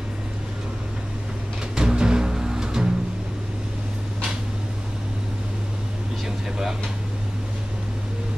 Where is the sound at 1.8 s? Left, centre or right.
Centre.